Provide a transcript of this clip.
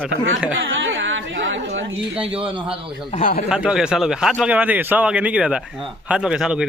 ઈ કઈ જોવાનું 7 વાગે ચાલુ. 7 વાગે ચાલુ, 7 વાગે માંથી 6 વાગે નીકળ્યા હતા. 7 વાગે ચાલુ કરી.